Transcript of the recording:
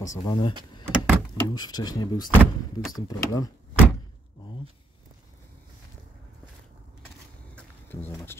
Pasowane. Już wcześniej był z tym problem. O. Tu zobaczcie.